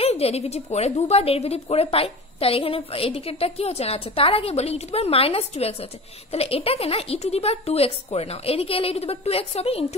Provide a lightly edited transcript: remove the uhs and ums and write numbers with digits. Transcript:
Derivative করে, দুবার derivative করে পাই। তাহলে এখানে এদিকেরটা কি হচ্ছে না? আচ্ছা, তার আগে বলি, e to the power minus two x আছে, তাহলে এটাকে না e to the power two x করে নাও। এদিকে এলে e to the power two x হবে, ইন্টু।